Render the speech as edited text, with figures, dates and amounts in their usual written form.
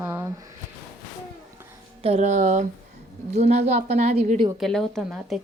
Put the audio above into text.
तर जुना जो आपण आधी व्हिडिओ केला होता ना.